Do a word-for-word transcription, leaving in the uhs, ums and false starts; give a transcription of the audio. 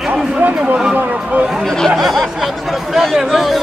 I was wondering what was on her foot.